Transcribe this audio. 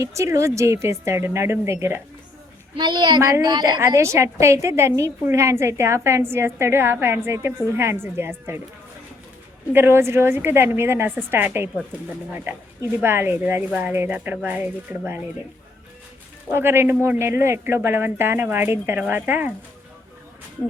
ఇచ్చి లూజ్ చేయిస్తాడు నడుం దగ్గర. మళ్ళీ అదే షర్ట్ అయితే దాన్ని ఫుల్ హ్యాండ్స్ అయితే హాఫ్ హ్యాండ్స్ చేస్తాడు, హాఫ్ హ్యాండ్స్ అయితే ఫుల్ హ్యాండ్స్ చేస్తాడు. ఇంకా రోజు రోజుకి దాని మీద నస స్టార్ట్ అయిపోతుంది అనమాట. ఇది బాగాలేదు, అది బాగాలేదు, అక్కడ బాగాలేదు, ఇక్కడ బాగాలేదు అని. ఒక 2-3 నెలలు ఎట్లో బలవంతాన వాడిన తర్వాత.